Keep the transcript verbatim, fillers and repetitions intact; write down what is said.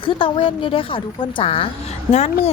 คือตะเวนอยู่เด้อค่ะทุกคนจ๋า งานมื้อ